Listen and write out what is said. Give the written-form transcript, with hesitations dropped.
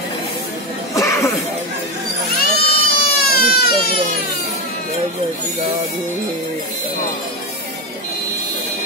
Joy Joy Shri Radhe.